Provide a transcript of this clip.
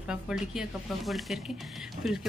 कपड़ा फोल्ड किया, कपड़ा फोल्ड करके फिर उसके।